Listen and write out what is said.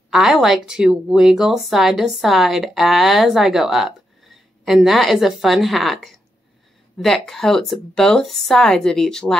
I like to wiggle side to side as I go up, and that is a fun hack that coats both sides of each